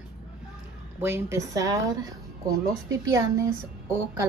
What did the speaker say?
Voy a empezar con los pipianes o